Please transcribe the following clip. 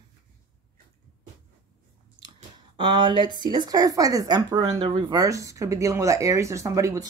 Let's see. Let's clarify this Emperor in the reverse. Could be dealing with an Aries or somebody with